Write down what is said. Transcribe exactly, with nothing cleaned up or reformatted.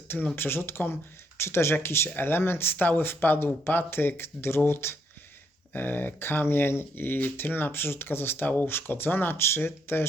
Tylną przerzutką, czy też jakiś element stały wpadł, patyk, drut, kamień i tylna przerzutka została uszkodzona, czy też